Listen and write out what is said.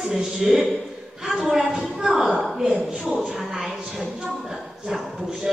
此时，他突然听到了远处传来沉重的脚步声。